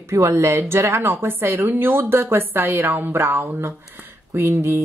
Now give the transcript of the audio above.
Più a leggere. Ah no, questa era un nude, questa era un brown, quindi.